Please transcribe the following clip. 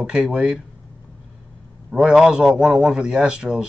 K. Wade. Roy Oswalt, 101 for the Astros.